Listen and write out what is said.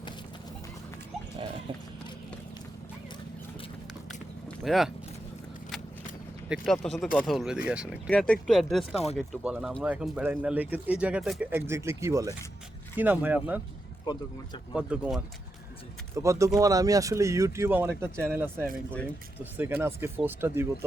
হ্যাঁ। ভাইয়া, একটু আপনার সাথে কথা বলবো, এদিকে আসেন একটু। একটু অ্যাড্রেসটা আমাকে একটু বলেন। আমরা এখন বেড়াইনা লেকের এই জায়গাটাকে এক্স্যাক্টলি কি বলে? কি নাম ভাই আপনার? পদ্মকুমার চাকমা। পদ্মকুমার। তো পদ্মকুমার, আমি আসলে ইউটিউব আমার একটা চ্যানেল আছে আমি করিম, তো সেখানে আজকে পোস্টটা দিব। তো।